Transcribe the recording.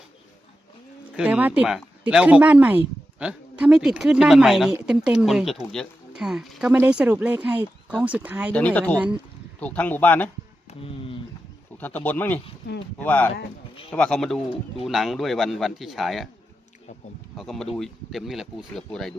ขึ้น แต่ว่าติด มา ติดขึ้นบ้านใหม่ เอ๊ะ ถ้าไม่ติดขึ้นบ้านใหม่นี่เต็มๆ คน เลย จะถูกเยอะ ค่ะ ก็ไม่ได้สรุปเลขให้โค้งสุดท้ายด้วย แต่นี่ก็ถูก วันนั้น ถูกทั้งหมู่บ้านนะ อืม ถูกทั้งตำบลมั้งนี่ เพราะว่าเขามาดูหนังด้วยวันที่ฉายอ่ะ ครับผม เขาก็มาดูเต็มนี่แหละปูเสือปูอะไรดู